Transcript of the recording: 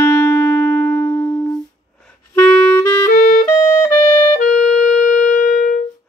(no speech)